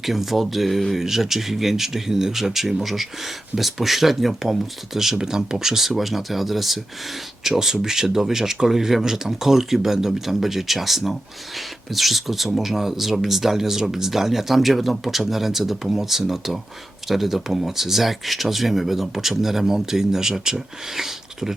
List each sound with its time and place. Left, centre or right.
0.0 s speech: centre